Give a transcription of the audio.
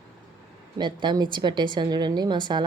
మెత్తగా మిర్చి పట్టేసాను చూడండి మసాలా.